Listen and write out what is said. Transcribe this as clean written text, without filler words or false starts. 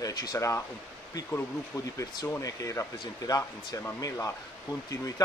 Ci sarà un piccolo gruppo di persone che rappresenterà insieme a me la continuità.